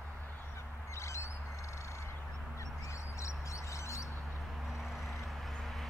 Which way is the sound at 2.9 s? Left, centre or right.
Left.